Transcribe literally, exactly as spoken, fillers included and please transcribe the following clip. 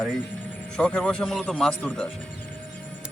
আর এই শখের বসে মূলত মাছ ধরতে আসে।